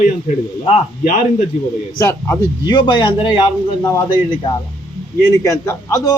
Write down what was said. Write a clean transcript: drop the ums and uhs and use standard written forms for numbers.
ಅಂತ ಹೇಳಿದ್ರಲ್ಲ, ಯಾರಿಂದ ಜೀವ ಭಯ ಇದೆ? ಸರ್, ಅದು ಜೀವ ಭಯ ಅಂದರೆ ಯಾರಿಂದ ನಾವು ಅದೇ ಹೇಳಲಿಕ್ಕೆ ಆಗಲ್ಲ. ಏನಕ್ಕೆ ಅಂತ ಅದು.